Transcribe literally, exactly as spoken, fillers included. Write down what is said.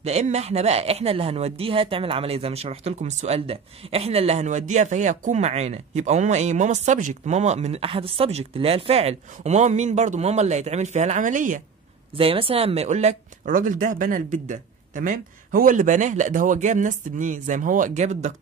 لا اما إحنا بقى إحنا اللي هنوديها تعمل عملية، زي ما شرحت لكم السؤال ده، إحنا اللي هنوديها فهي هتكون معانا. يبقى ماما إيه؟ ماما ال subject، ماما من أحد ال subject اللي هي الفاعل، وماما مين برضو؟ ماما اللي هيتعمل فيها العملية. زي مثلا لما يقول لك الراجل ده بنى البيت ده، تمام، هو اللي بناه؟ لا، ده هو جاب ناس تبنيه، زي ما هو جاب الدكتور.